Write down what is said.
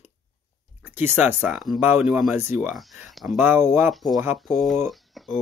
kisasa ambao ni wa maziwa ambao wapo hapo.